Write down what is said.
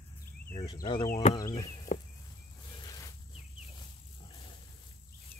Here's another one.